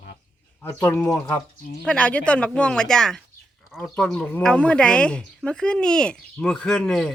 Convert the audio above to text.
เอาต้นม่วงครับ เพิ่นเอาอยู่ต้นบักม่วงวะจ้า เอาต้นบักม่วง เอามือใดเมื่อคืนนี้ เมื่อคืนนี่